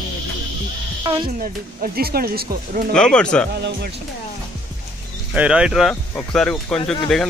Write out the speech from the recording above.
తీసుకోండి, తీసుకో. Love birds. Love birds. Right రా, ఒకసారి కొంచెం దిగండి.